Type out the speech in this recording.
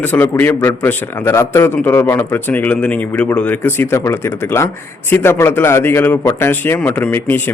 சொல்லக்கூடிய blood pressure, அந்த ரத்த அழுத்தம் தொடர்பான பிரச்சனைகளிலிருந்து நீங்கள் விடுபடுவதற்கு சீத்தாப்பழத்தை எடுத்துக்கலாம். சீத்தாப்பழத்தில் அதிக அளவு பொட்டாசியம் மற்றும் மெக்னீசியம்.